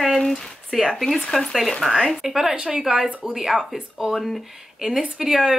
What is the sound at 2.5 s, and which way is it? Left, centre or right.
Speech, right.